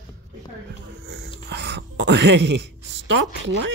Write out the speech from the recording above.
Hey, stop playing.